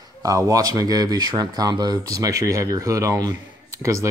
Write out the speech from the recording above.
Watchman goby, shrimp combo. Just make sure you have your hood on because